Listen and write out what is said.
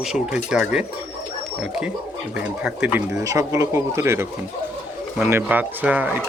অবশ্য উঠাইছি আগে আর কি। দেখেন থাকতে ডিম দিয়েছে। সবগুলো কবুতর এরকম, মানে বাচ্চা একটু।